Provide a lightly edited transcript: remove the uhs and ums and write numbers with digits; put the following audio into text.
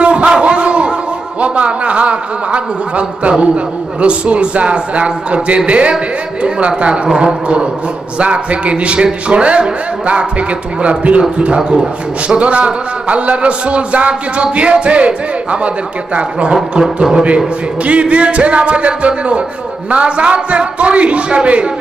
ফাহুযু ওয়া মা নাহাকুম আনহু ফান্তাহু। রাসূল যা দান করে দেন তোমরা তা গ্রহণ করো, যা থেকে নিষেধ করে তা থেকে তোমরা বিরত থাকো। সুতরাং আল্লাহ রাসূল যা কিছু দিয়েছে আমাদেরকে তা গ্রহণ করতে হবে। কি দিয়েছেন আমাদের জন্য? নাজাতের তরি হিসাবে।